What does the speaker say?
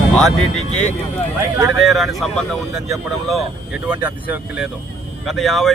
ఆర్డిటికి విడదీయరాని సంబంధం ఉందని చెప్పడంలో ఎటువంటి అతిశయోక్తి లేదు. గత 50